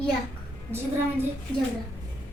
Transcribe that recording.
याक. Zebra म्हणजे? Zebra.